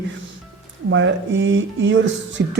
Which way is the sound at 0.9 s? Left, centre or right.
Right.